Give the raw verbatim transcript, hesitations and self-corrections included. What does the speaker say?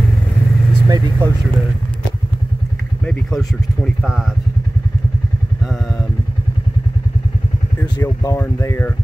This may be closer to, maybe closer to twenty-five. Um, here's the old barn there.